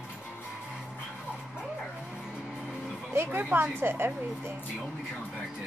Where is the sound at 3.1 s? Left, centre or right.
Right.